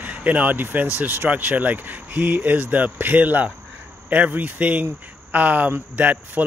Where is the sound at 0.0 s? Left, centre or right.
Right.